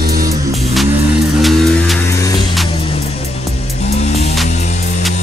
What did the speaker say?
(no speech)